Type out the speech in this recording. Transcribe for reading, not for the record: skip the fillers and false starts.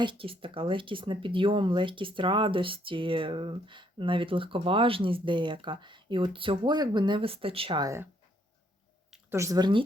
Легкість така, легкість на підйом, легкість радості, навіть легковажність деяка. І от цього якби не вистачає. Тож зверніть.